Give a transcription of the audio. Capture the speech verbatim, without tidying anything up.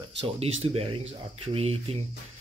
So these two bearings are creating.